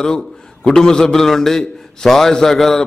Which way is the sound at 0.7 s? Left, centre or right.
Centre.